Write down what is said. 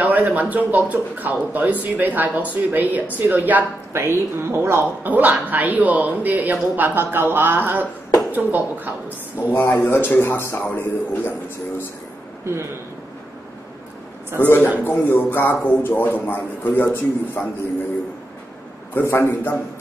友咧就問中國足球隊輸俾泰國，輸到1比5，好難睇喎。咁你有冇辦法救下中國個球？冇啊！如果吹黑哨，你好人會死死。佢個人工要加高咗，同埋佢有專業訓練嘅要，佢訓練得唔